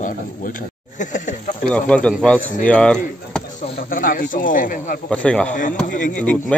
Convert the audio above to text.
Tunah khuan kan val senior Pathlenga lut mek.